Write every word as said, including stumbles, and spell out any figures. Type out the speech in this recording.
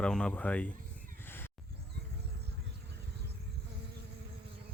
না ভাই।